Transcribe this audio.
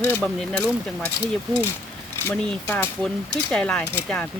ภอบำเหน็จณรงค์จังหวัดชัยภูมิมื้อนี้ฟ้าฝนคือใจหลายค่ะจ้าพี่